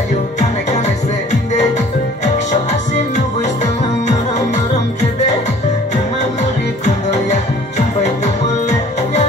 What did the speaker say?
180 90 maram maram khede. Tumamuri khondoya chumbai tumole.